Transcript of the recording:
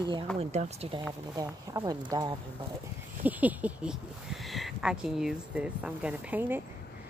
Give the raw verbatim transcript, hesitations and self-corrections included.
Yeah, I went dumpster diving today. I wasn't diving, but I can use this. I'm gonna paint it.